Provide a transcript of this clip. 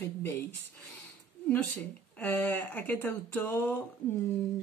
Fet vells. No sé, aquest autor.